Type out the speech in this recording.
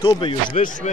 Tuby już wyszły.